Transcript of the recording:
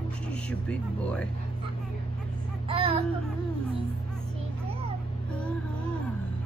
She's a big boy.